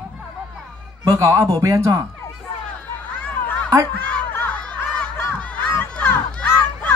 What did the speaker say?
无够啊，无欲按怎？啊？